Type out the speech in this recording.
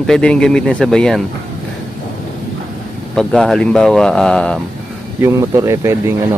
Pwede rin gamitin sa bayan. Pagka halimbawa yung motor ay pwedeng ano,